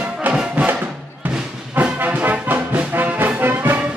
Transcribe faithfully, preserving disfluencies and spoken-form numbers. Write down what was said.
(no speech)